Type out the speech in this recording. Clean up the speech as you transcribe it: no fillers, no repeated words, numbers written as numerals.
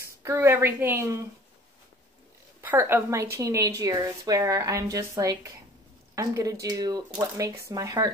Screw everything part of my teenage years where I'm just like, I'm gonna do what makes my heart